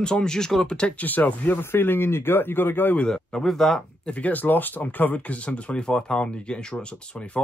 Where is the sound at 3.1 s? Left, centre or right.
Centre.